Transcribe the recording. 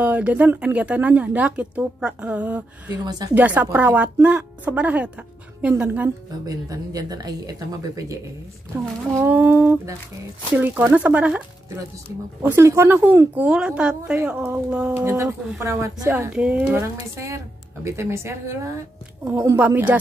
Janten NGT na nyandak gitu. Di rumah sakit jasa perawatna sabaraha eta? Benten kan? Benten, janten ai eta mah BPJS. Oh. Silikonna sabaraha? 350. Oh, silikonna hungkul eta teh, ya Allah. Janten ku perawatna. Si Ade. Orang meser. Abi teh meser heula. Oh, umpami.